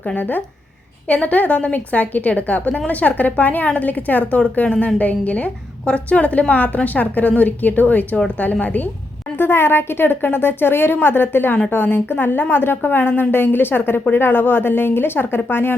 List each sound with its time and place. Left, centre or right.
0.0 s a woman's voice: left
9.3 s a woman's voice: left